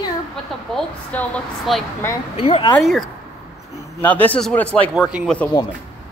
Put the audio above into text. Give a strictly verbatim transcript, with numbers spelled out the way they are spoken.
But the bulb still looks like meh. You're out of your... Now this is what it's like working with a woman.